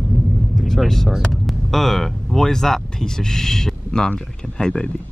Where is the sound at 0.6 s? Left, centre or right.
Centre.